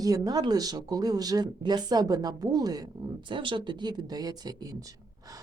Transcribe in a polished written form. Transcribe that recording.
Є надлишок, коли вже для себе набули, це вже тоді віддається іншим.